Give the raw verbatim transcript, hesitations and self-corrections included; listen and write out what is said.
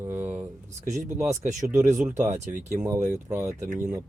Скажіть, будь ласка, щодо результатів, які мали відправити мені на